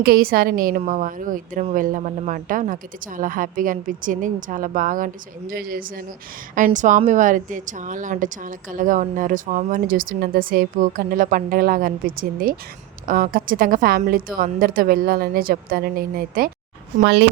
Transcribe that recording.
ఇంకా ఈసారి నేను మా వారు ఇద్దరం వెళ్ళామన్నమాట. నాకైతే చాలా హ్యాపీగా అనిపించింది. నేను చాలా బాగా అంటే ఎంజాయ్ చేశాను. అండ్ స్వామివారు అయితే చాలా అంటే చాలా కళగా ఉన్నారు. స్వామివారిని చూస్తున్నంతసేపు కన్నుల పండగలాగా అనిపించింది. ఖచ్చితంగా ఫ్యామిలీతో అందరితో వెళ్ళాలనే చెప్తాను నేనైతే. మళ్ళీ.